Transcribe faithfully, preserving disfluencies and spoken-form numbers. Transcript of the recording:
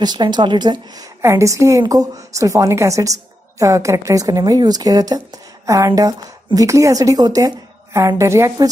Crystalline solids हैं and इसलिए इनको sulphonic acids characterise करने में यूज किया जाता है। And weekly acidic होते हैं and react with.